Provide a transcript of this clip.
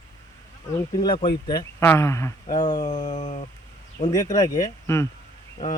ಒಂದು ತಿಂಗಳ ಕೊಯ್ಯುತ್ತೆ. ಹಾಂ ಹಾಂ ಹಾಂ 1 ಎಕರೆಗೆ.